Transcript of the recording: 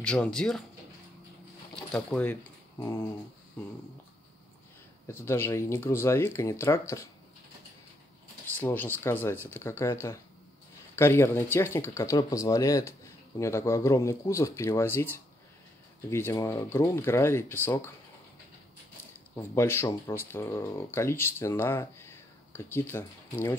John Deere. Такой, это даже и не грузовик, и не трактор. Сложно сказать. Это какая-то карьерная техника, которая позволяет, у нее такой огромный кузов, перевозить, видимо, грунт, гравий, песок в большом просто количестве на какие-то не очень.